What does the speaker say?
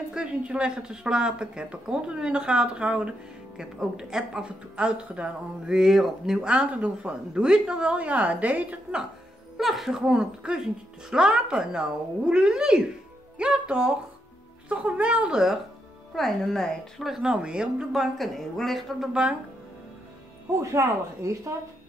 Kussentje leggen te slapen. Ik heb haar continu in de gaten gehouden. Ik heb ook de app af en toe uitgedaan om weer opnieuw aan te doen van, doe je het nog wel? Ja, deed het. Nou, lag ze gewoon op het kussentje te slapen. Nou, hoe lief. Ja toch? Is toch geweldig? Kleine meid. Ze ligt nou weer op de bank en Eeuwen ligt op de bank. Hoe zalig is dat?